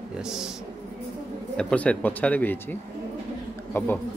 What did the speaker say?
Yes, ଏପଟ side ପଛଆଡ଼େ ବି ହେଇଛି ହବ।